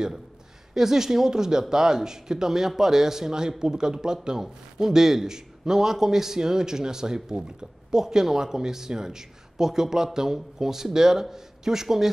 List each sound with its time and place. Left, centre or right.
0.7 s speech: centre